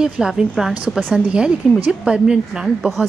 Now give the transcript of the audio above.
ये flowering plants तो पसंद ही है, लेकिन मुझे परमानेंट प्लांट बहुत